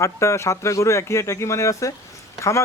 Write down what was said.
8টা 7টা গরু একই হাট একই মানের আছে। খামার।